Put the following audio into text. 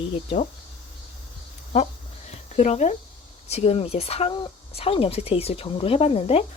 A겠죠? 그러면 지금 이제 상염색체에 있을 경우로 해봤는데.